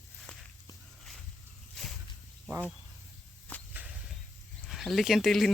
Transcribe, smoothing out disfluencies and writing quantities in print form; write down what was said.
Wow, ಅಲ್ಲಿಗಿಂತ ಇಲ್ಲಿ.